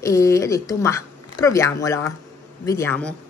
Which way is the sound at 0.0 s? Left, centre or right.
Centre.